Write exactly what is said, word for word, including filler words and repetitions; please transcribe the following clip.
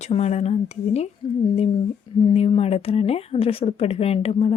ಮಾಡೋಣ ಅಂತಿದ್ದೀನಿ. ನಿಮ್ಮ ನೀವು ಮಾಡೋ ಥರನೇ, ಅಂದರೆ ಸ್ವಲ್ಪ ಡಿಫ್ರೆಂಟಾಗಿ ಮಾಡೋಣ.